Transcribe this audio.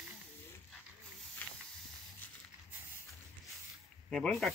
Lembrando que